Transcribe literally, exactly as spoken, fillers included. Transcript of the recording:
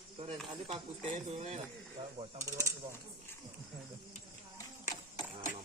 Keren, ada paku sekalian tu kan. Buat tambah bang. Ah.